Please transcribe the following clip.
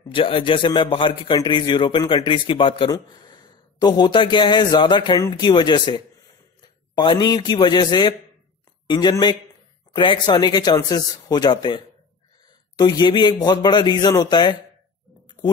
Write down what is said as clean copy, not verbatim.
जैसे मैं बाहर की countries, European countries की बात करूं, तो होता क्या है, ज्यादा ठंड की वजह से, पानी की वजह से इंजन में क्रैक्स आने के चांसेस हो जाते हैं। तो ये भी एक बहुत बड़ा रीजन होता है।